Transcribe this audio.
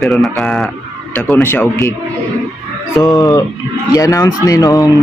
Pero naka dako na siya og gig. So, i-announce ni noong.